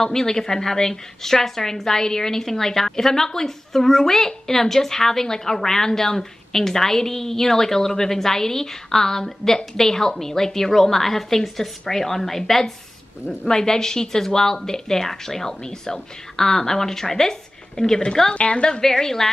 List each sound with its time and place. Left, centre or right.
0.0 s a woman's voice: centre
18.3 s a woman's voice: left
18.7 s a woman's voice: centre